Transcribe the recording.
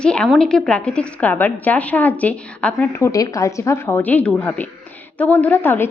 এমন একটি প্রাকৃতিক স্ক্রাবার যার সাহায্যে আপনার ঠোঁটের কালচে ভাব সহজেই দূর হবে। তো বন্ধুরা, তাহলে।